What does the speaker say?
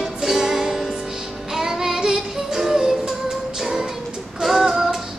Times and many people trying to call.